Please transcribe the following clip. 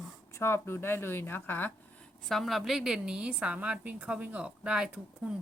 ชอบดูได้เลยนะคะ สำหรับเลขเด่นนี้สามารถวิ่งเข้าวิ่งออกได้ทุกหุ้น